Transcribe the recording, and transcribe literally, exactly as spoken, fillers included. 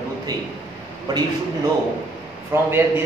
Two, three. But you should know from where these.